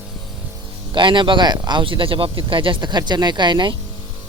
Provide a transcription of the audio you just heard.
काय नाही बघा, औषधाच्या बाबतीत काय जास्त खर्च नाही, काय नाही.